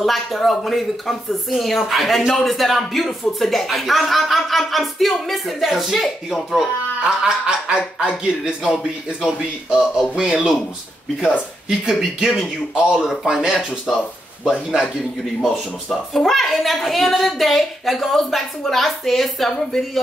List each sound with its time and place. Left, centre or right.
0.0 s speech: centre
7.2 s speech: centre
11.8 s speech: centre
12.7 s speech: centre
15.4 s speech: centre